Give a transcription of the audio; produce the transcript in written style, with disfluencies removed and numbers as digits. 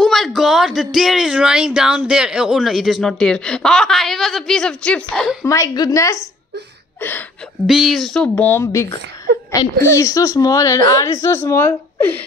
Oh my God, the tear is running down there. Oh no, it is not tear. Oh, it was a piece of chips. My goodness. B is so bomb big and E is so small and R is so small.